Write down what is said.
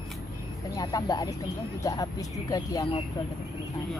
Ternyata Mbak Aris Gemblung juga habis juga dia ngobrol terus-terusan. Iya.